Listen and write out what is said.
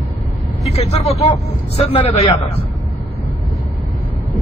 И кај дрвото седнале да јадат.